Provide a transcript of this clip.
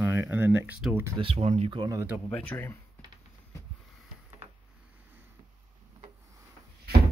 And then next door to this one, you've got another double bedroom.